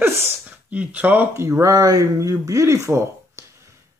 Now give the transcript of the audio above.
You talk, you rhyme, you're beautiful.